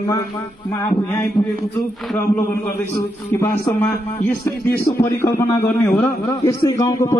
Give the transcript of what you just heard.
म आफू यहाँ आइपुगेको छु र अवलोकन गर्दैछु कि वास्तवमा यस्तै देशको परिकल्पना गर्ने हो र यस्तै गाउँको।